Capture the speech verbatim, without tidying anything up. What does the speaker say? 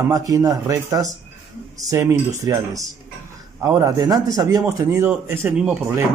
Máquinas rectas semi-industriales. Ahora, de antes habíamos tenido ese mismo problema.